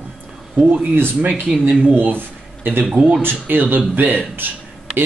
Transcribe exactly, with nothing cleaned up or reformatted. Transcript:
Who is making the move, the good, the bad?